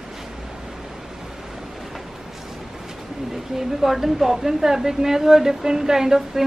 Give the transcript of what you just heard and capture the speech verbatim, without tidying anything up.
ये देखिए, ये भी cotton poplin fabric में है, थोड़ा different kind of print.